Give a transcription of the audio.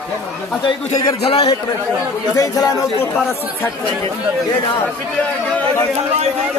اچھا، ایکوں اتھے کر جھلا، ہک منٹ۔ اتھے جھلا، میں اتوں تارا سیٹ کر کے۔